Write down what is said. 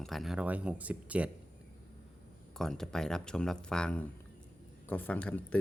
2567 ก่อนจะไปรับชมรับฟัง ก็ฟังคำเตือน